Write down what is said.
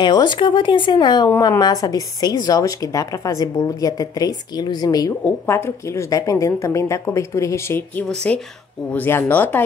É hoje que eu vou te ensinar uma massa de 6 ovos que dá para fazer bolo de até 3,5 kg ou 4 kg, dependendo também da cobertura e recheio que você use. Anota.